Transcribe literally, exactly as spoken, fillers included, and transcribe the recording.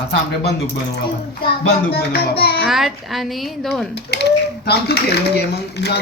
थांब रे, बंदूक बनवू आपण, बंदूक बनवू आपण. आठ आणि दोन. थांब, तू खेळून घे मग.